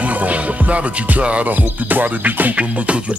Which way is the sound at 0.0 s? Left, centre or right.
Right.